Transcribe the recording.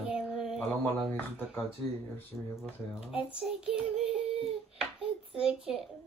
말랑말랑해질 때까지 열심히 해보세요.